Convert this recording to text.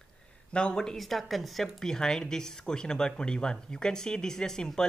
Now what is the concept behind this question number 21? You can see this is a simple